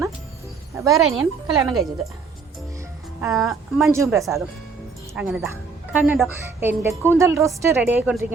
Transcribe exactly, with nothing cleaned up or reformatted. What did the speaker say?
വേറെ അനിയൻ കല്യാണം കഴിച്ചത്, മഞ്ജുവും പ്രസാദും. അങ്ങനെ ഇതാ കാണുന്നുണ്ടോ, എന്റെ കൂന്തൽ റോസ്റ്റ് റെഡി ആയിക്കൊണ്ടിരിക്കുന്നു.